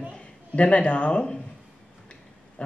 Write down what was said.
Jdeme dál.